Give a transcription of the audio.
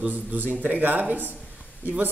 dos entregáveis e você